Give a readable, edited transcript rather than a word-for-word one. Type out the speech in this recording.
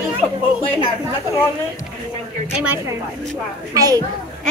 Chipotle has nothing on it. Hey, my turn. Hey.